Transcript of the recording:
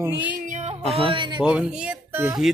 Niños, jóvenes, viejitos.